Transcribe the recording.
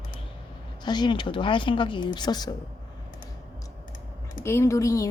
사실은 저도 할 생각이 없었어요. 게임돌이님.